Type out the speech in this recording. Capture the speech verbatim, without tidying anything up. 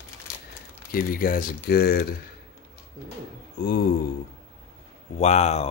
Give you guys a good, ooh, wow.